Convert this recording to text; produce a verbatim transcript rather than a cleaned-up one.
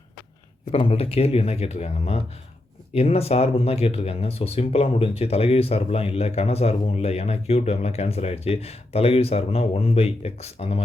இப்போ நம்மள்ட்ட கேள்வி என்ன கேட்டிருக்காங்கன்னா, என்ன சார்புன்னு தான் கேட்டிருக்காங்க. ஸோ சிம்பிளாக முடிஞ்சுச்சு. தலைகீழ் சார்புலாம் இல்லை, கன சார்பும் இல்லை, ஏன்னா கியூப் டேர்ம்லாம் கேன்சல் ஆகிடுச்சு. தலைகீழ் சார்புனா one by X அந்த மாதிரி.